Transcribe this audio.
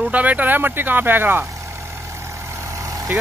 Rotavator है, मट्टी कहाँ फेंक रहा। ठीक है।